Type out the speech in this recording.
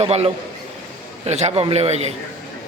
પાલો એટલે છાપામાં લેવાઈ જાય.